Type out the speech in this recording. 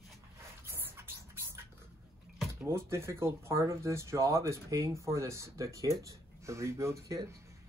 The most difficult part of this job is paying for the kit, the rebuild kit.